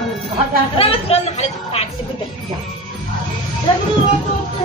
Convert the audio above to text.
तुरंत नहा ले फटाक से।